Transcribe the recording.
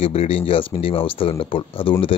ഗബ്രിയുടെയും ജാസ്മിന്റെയും അവസ്ഥ കണ്ടപ്പോൾ. അതുകൊണ്ട് തന്നെ.